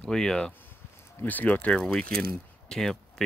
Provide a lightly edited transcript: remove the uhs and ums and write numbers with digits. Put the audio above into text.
We used to go out there every weekend and camp,